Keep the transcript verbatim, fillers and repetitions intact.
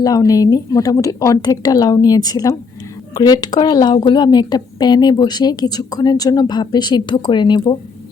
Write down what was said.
লাউ নেইনি, মোটামুটি অর্ধেকটা লাউ নিয়েছিলাম। গ্রেট করা লাউগুলো আমি একটা প্যানে বসিয়ে কিছুক্ষণের জন্য ভাপে সিদ্ধ করে নেব।